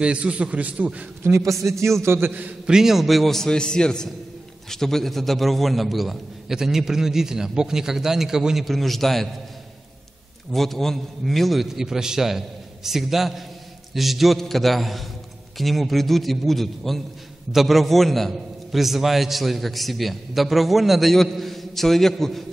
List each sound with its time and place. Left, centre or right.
0.0 s a man's voice: centre
1.2 s a man's voice: right
2.6 s a man's voice: centre
10.5 s a man's voice: centre